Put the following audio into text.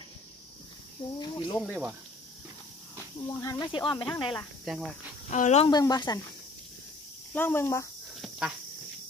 โอ้ สิลงได้บ่ มองหันมันสิอ้อมไปทางใดล่ะ แจ้งว่า เออ ลองเบิ่งบ่ซั่น ลองเบิ่งบ่ ไป